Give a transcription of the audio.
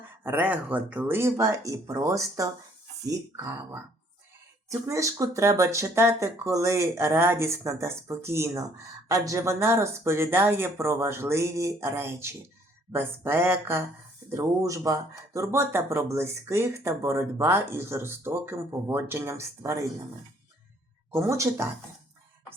Реготлива і просто цікава. Цю книжку треба читати, коли радісно та спокійно, адже вона розповідає про важливі речі: безпека, дружба, турбота про близьких та боротьба із жорстоким поводженням з тваринами. Кому читати?